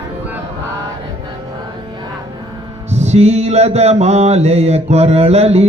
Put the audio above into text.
ಶೀಲದ ಮಾಲೆಯ ಕೊರಳಲಿ.